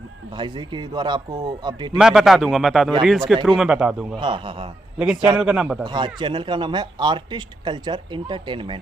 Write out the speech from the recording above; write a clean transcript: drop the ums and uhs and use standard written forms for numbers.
भाई जी के द्वारा आपको अपडेट मैं बता दूंगा, रील्स के थ्रू मैं बता दूंगा। हाँ। लेकिन चैनल का नाम बता। हाँ, चैनल का नाम है artist culture entertainment.